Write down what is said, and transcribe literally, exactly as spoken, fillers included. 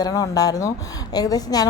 ഉണ്ടായിരുന്നു. ഏകദേശം ഞാൻ.